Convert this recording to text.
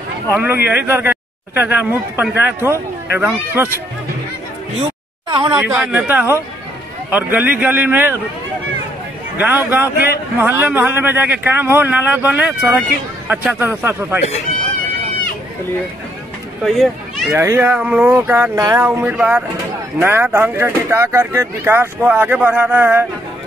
हम लोग यही दरकार भ्रष्टाचार मुक्त पंचायत हो, एकदम स्वच्छ युवा नेता हो और गली गली में, गांव गांव के मोहल्ले मोहल्ले में जाके काम हो, नाला बने, सड़क की अच्छा साफ सफाई हो। चलिए तो ये यही है हम लोगों का नया उम्मीदवार, नया ढंग से जिता करके विकास को आगे बढ़ाना है।